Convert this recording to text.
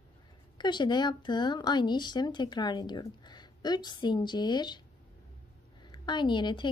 Köşede yaptığım aynı işlemi tekrar ediyorum. 3 zincir, aynı yere.